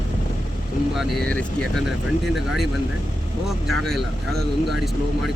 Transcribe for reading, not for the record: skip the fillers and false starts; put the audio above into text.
ತುಂಬಾ ರಿಸ್ಕಿ. ಯಾಕಂದರೆ ಫ್ರಂಟಿಂದ ಗಾಡಿ ಬಂದರೆ ಹೋಗೋಕೆ ಜಾಗ ಇಲ್ಲ. ಯಾವುದಾದ್ರು ಒಂದು ಗಾಡಿ ಸ್ಲೋ ಮಾಡಿ.